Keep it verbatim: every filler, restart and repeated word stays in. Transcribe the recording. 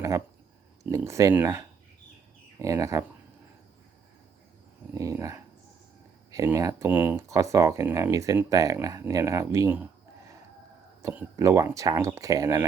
นะครับ หนึ่งเส้นนะ เนี่ยนะครับ นี่นะ เห็นไหมฮะตรงข้อศอกเห็นไหมมีเส้นแตกนะเนี่ยนะครับวิ่ง ตรงระหว่างช้างกับแขนนะนะ